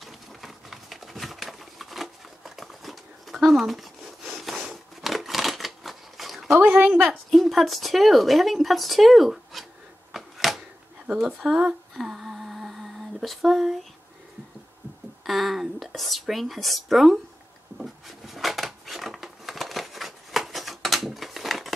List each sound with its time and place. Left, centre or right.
0.0 s a sound: centre
4.3 s wood: centre
4.6 s shuffling cards: centre
6.7 s a woman's voice: centre
7.2 s speech: centre
10.1 s typewriter: centre
11.1 s speech: centre
11.9 s humming: centre
15.2 s speech: centre
17.7 s a sound: centre